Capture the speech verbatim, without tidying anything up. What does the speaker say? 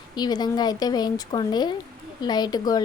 ఈ విధంగా అయితే వేయించుకోండి. Light gold.